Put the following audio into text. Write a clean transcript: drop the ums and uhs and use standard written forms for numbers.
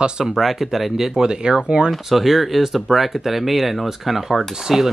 Custom bracket that I did for the air horn. So here is the bracket that I made. I know it's kind of hard to see. Let